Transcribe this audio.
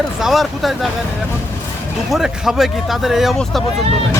যাওয়ার কোথায় জায়গা নেই, এখন দুপুরে খাবে কি, তাদের এই অবস্থা পর্যন্ত নেই।